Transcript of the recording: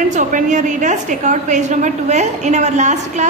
Open your readers, take out page number 12. In our last class,